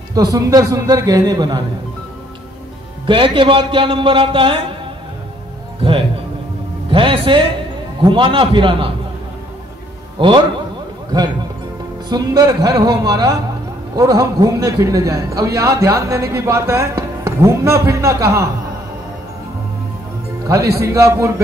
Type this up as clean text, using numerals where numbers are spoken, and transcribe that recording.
तो सुंदर सुंदर गहने बनाने। गए के बाद क्या नंबर आता है? घ। घ से घुमाना फिराना और घर, सुंदर घर हो हमारा और हम घूमने फिरने जाएं। अब यहां ध्यान देने की बात है, घूमना फिरना कहां? खाली सिंगापुर।